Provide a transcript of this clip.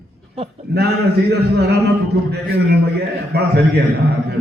ನಾನು ಸೀದಾ ಸೀದಾ ಆರಾಮಾಗಿ ಕುತ್ಕೊಂಡ್ಬಿಟ್ಟೆ, ಯಾಕೆಂದ್ರೆ ನನ್ನ ಬಗ್ಗೆ ಭಾಳ ಸಲಿಗೆ ಅಲ್ಲ ಅಂತ.